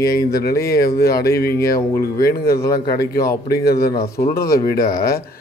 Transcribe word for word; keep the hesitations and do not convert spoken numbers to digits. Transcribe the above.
இந்த நிலையை வந்து அடைவீங்க, உங்களுக்கு வேணுங்கிறதெல்லாம் கிடைக்கும் அப்படிங்கிறத நான் சொல்கிறத விட.